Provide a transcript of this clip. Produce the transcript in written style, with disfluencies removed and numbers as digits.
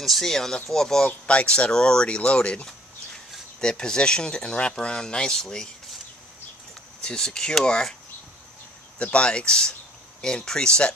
Can see on the four bikes that are already loaded, they're positioned and wrap around nicely to secure the bikes in preset.